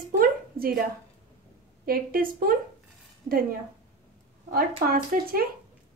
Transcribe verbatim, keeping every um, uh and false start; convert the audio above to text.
Spoon ज़ीरा, एक teaspoon धनिया और पाँच से छः।